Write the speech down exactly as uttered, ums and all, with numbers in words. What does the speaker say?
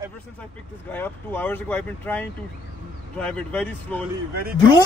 Ever since I picked this guy up two hours ago, I've been trying to drive it very slowly, very Bro.